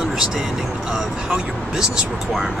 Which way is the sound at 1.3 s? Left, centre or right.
Centre.